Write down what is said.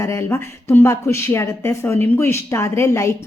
ಅಲ್ವಾ, ತುಂಬ ಖುಷಿ ಆಗುತ್ತೆ. ಸೊ ನಿಮಗೂ ಇಷ್ಟ ಆದರೆ ಲೈಕ್.